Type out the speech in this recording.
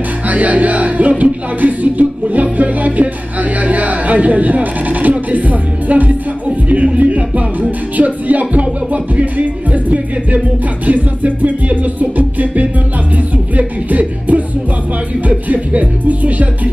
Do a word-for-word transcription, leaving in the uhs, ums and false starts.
Aïe aïe aïe. Dans toute la rue, sous tout le monde, y'a fait la guerre. Aïe aïe aïe. Aïe aïe aïe. Tendez ça, la vie ça offre ou li pa ba ou. Je dis à quoi ouais ouais prene, espérer des mots papier, ça c'est première leçon pour Québec dans la vie sous vle river. Poisson va pas arriver vieux frère, ou son gel qui.